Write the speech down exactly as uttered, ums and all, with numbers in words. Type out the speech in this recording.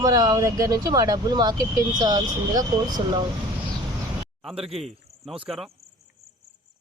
రావు దగ్గర నుంచి మా డబ్బులు మాకు ఇప్పించాల్సిందిగా కోరుతున్నాము. అందరికీ నమస్కారం.